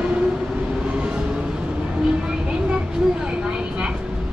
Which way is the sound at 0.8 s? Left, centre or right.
Centre.